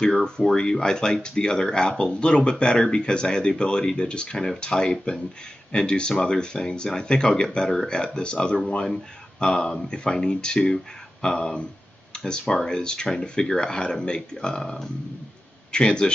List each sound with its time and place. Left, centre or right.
0.0 s speech: centre